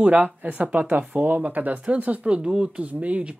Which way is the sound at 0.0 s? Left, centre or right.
Right.